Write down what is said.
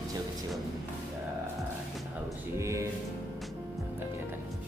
Kecil-kecil ya, kita halusin, nggak kelihatan.